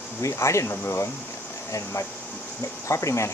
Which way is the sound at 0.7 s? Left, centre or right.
Left.